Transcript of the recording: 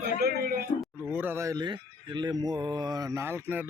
ಊರದ ಇಲ್ಲಿ. ಇಲ್ಲಿ ನಾಲ್ಕನೇ.